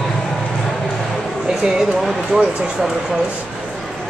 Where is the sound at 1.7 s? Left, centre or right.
Centre.